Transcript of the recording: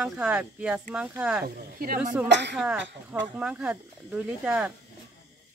Mankha, piyaj mankha, rusu mankha, thok mankha 2 liter.